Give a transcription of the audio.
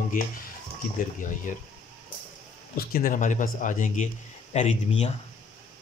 होंगे, किधर गया यार, उसके अंदर हमारे पास आ जाएंगे एरिथमिया।